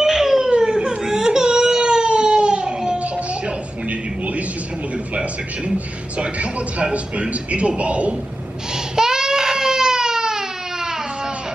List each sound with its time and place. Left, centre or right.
0.0 s a sound: centre
0.6 s baby cry: centre
6.1 s a man's voice: right
8.9 s baby cry: centre